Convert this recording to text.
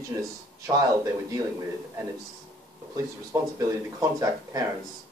Indigenous child they were dealing with, and it's the police's responsibility to contact parents.